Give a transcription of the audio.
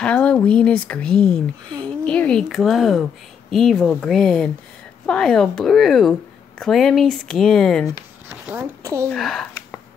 Halloween is green. Eerie glow, evil grin, vile brew, clammy skin. Okay.